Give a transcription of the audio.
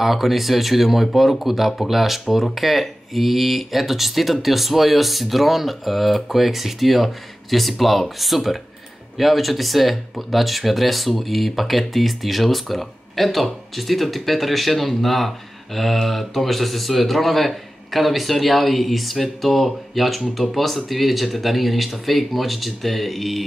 Ako nisi već vidio moju poruku, da pogledaš poruke i eto, čestitam ti, osvojio si dron kojeg si htio, htio si plavog, super. Javit ću ti se, daćeš mi adresu i paket ti stiže uskoro. Eto, čestitam ti, Petar, još jednom na tome što si osvojio dronove. Kada mi se on javi i sve to, ja ću mu to poslati, vidjet ćete da nije ništa fake, moći ćete i